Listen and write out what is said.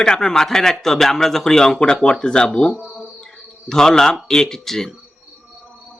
এটা আপনার মাথায় রাখতে হবে। আমরা যখন এই অঙ্কটা করতে যাব, ধরলাম এই একটি ট্রেন।